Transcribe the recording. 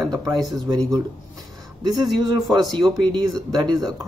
And the price is very good. This is used for COPDs, that is a